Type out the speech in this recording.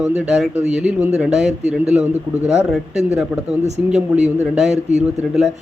வந்து டைரக்டர் எழில் வந்து 2002 வந்து கொடுக்குறார். ரெட்டுங்கிற படத்தை வந்து சிங்கம்புலி வந்து 2022.